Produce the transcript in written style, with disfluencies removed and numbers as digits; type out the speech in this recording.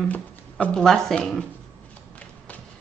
A blessing.